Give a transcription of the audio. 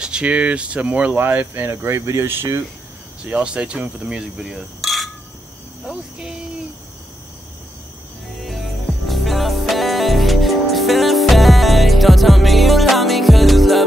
Cheers to more life and a great video shoot. So y'all stay tuned for the music video. Okay. Feeling fake, feeling fake. Don't tell me you love me, 'cause it's love.